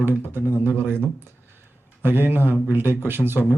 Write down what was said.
ഇപ്പം തന്നെ നന്ദി പറയുന്നു. Again, will take questions from you.